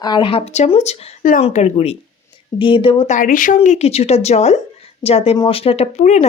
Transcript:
আর half চামচ লঙ্কার গুঁড়ি। দিয়ে দেবো তারই সঙ্গে কিছুটা জল, যাতে মশলাটা পুড়ে না।